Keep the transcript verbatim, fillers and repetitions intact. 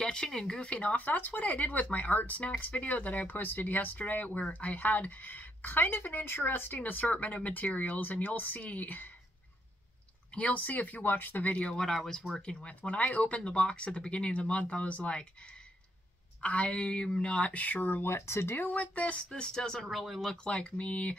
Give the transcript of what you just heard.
Sketching and goofing off. That's what I did with my ArtSnacks video that I posted yesterday, where I had kind of an interesting assortment of materials, and you'll see you'll see if you watch the video what I was working with. When I opened the box at the beginning of the month, I was like, I'm not sure what to do with this. This doesn't really look like me.